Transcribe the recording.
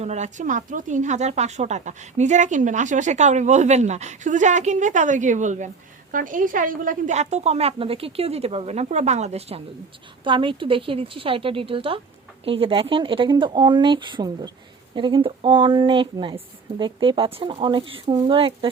জন্য রাখছি মাত্র 3500 টাকা। নিজেরা কিনবেন, আশেপাশে কাউরে বলবেন না, শুধু যারা কিনবে তাদেরকে বলবেন, কারণ এই শাড়িগুলো কিন্তু এত কমে আপনাদেরকে কেউ দিতে পারবে না, পুরো বাংলাদেশ চ্যালেঞ্জ। তো আমি একটু দেখিয়ে দিচ্ছি শাড়িটার ডিটেলটা। এই যে দেখেন, এটা কিন্তু অনেক সুন্দর, এটা কিন্তু অনেক নাইস, দেখতেই পাচ্ছেন অনেক সুন্দর একটা।